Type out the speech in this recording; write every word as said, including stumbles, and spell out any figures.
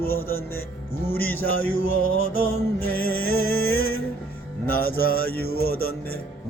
얻었네. 우리 자유 얻었네. 나 자유 얻었네.